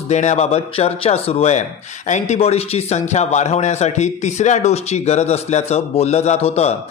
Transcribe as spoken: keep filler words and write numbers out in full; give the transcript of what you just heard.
देण्याबाबत चर्चा सुरू आहे. अँटीबॉडीजची संख्या वाढवण्यासाठी तिसऱ्या डोसची गरज असल्याचं बोललं जात होतं.